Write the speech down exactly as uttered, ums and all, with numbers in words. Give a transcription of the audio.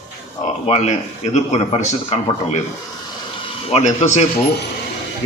ఆ, వాళ్ళని ఎదుర్కొనే పరిస్థితి కనపడటం లేదు. వాళ్ళు ఎంతసేపు.